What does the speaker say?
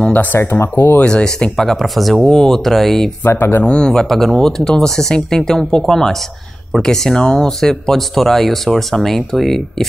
Não dá certo uma coisa, aí você tem que pagar para fazer outra, e vai pagando um, vai pagando outro, então você sempre tem que ter um pouco a mais, porque senão você pode estourar aí o seu orçamento e